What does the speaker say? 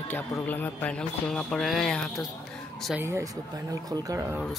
क्या प्रॉब्लम है। पैनल खोलना पड़ेगा, यहाँ तो सही है, इसको पैनल खोलकर और।